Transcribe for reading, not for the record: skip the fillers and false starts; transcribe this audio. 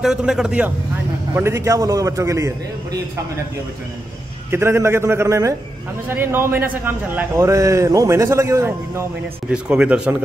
तुमने कर दिया। पंडित जी क्या बोलोगे बच्चों के लिए? बड़ी अच्छा मेहनत किया बच्चों ने। कितने दिन लगे तुम्हें करने में? हमें सर ये 9 महीने से काम चल रहा है। और 9 महीने से लगे हुए हो? 9 महीने से। जिसको भी दर्शन।